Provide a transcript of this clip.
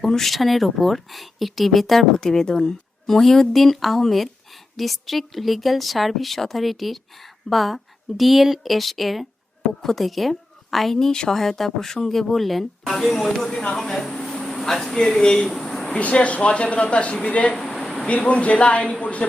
অনুষ্ঠানের ওপর একটি বেতার প্রতিবেদন। Mohiuddin Ahmed district legal service অথরিটির বা ডিএলএস এর পক্ষ থেকে আইনি সহায়তা প্রসঙ্গে বললেন, আমি মহিউদ্দিন আহমেদ আজকের এই বিশেষ সচেতনতা শিবিরে বীরভূম জেলা আইনি পরিষেবা।